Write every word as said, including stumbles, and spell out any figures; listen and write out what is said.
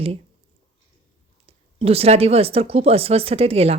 दुसरा दिवस तर खूप अस्वस्थतेत गेला.